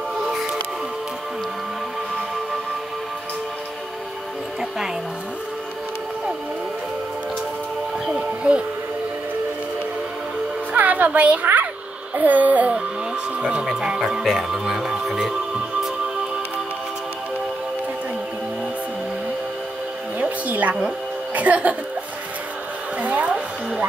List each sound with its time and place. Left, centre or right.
0.2 s music: centre
8.1 s music: centre
10.7 s music: right
11.4 s a sound: right
12.2 s music: right
13.4 s speech: centre
13.7 s music: centre
20.2 s music: right
21.4 s speech: right
22.9 s a sound: right